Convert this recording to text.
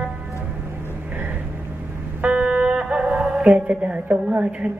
แกจะด่าจะว่าฉัน